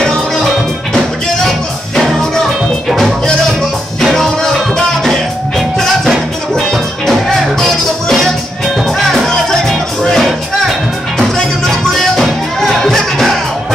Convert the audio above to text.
Get on up. Get up. Get on up. Get up. Get on up. Bobby, can I take him to the bridge? Yeah. Go to the bridge? Yeah. Can I take him to the bridge? Yeah. Take him to the bridge? Yeah. Hit me now.